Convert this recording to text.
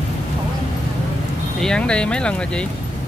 Chị ăn đây mấy lần rồi chị?